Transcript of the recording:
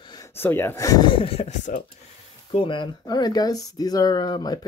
So yeah, so cool, man. All right, guys, these are my